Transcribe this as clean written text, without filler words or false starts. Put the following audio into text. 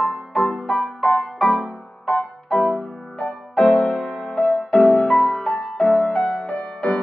(no speech)